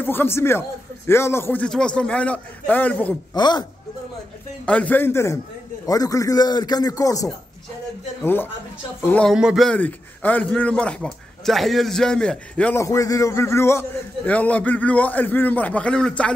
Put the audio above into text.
1500. يلا خوتي تواصلوا معنا. 1500 ها 2000 درهم. وهذوك ال cane corso. اللهم بارك. 1000 مليون مرحبا، تحية للجميع. يلا خويا ديروا بالبلوه، يلا بالبلوه 1000 مليون مرحبا. خليونا التعليق.